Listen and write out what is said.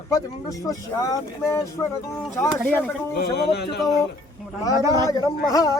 పతిం విశ్వస్యాత్మేశ్వరగం శాశ్వతగం శివమచ్యుతం నారాయణం మహా.